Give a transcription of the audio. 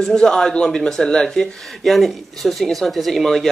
Özümüzə aid olan bir məsələlər ki, yəni sözsüz insan təzə imana.